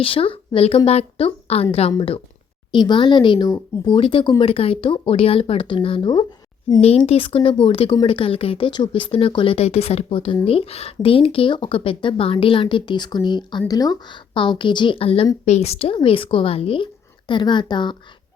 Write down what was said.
Welcome back to ఆంధ్రాముడు. ఇవాళ నేను బూడిద గుమ్మడికాయతో ఒడియాలు పడుతున్నాను. నేను తీసుకున్న బూడిద గుమ్మడికాయలకైతే చూపిస్తున్న కొలత అయితే సరిపోతుంది. దీనికి ఒక పెద్ద బాండి లాంటిది తీసుకుని అందులో పావు కేజీ అల్లం పేస్ట్ వేసుకోవాలి. తర్వాత